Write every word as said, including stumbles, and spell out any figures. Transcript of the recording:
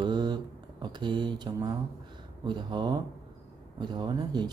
OK អញ្ចឹងមកឧទាហរណ៍ឧទាហរណ៍ណាយើង។